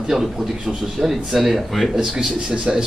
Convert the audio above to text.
Matière de protection sociale et de salaire. Oui. Est-ce que